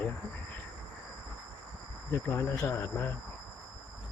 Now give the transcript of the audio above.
เรียบร้อยและสะอาดมาก